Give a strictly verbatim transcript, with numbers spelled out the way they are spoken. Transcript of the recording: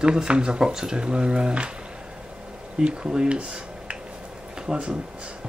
The other things I've got to do are uh, equally as pleasant.